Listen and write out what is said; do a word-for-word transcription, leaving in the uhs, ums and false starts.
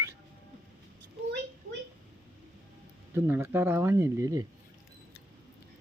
ഇത് നടക്കാറാവാഞ്ഞില്ലേ അല്ലേ?